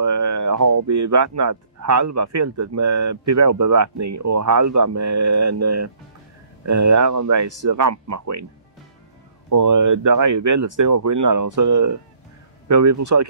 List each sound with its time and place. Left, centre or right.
0.0 s speech: right
9.5 s speech: right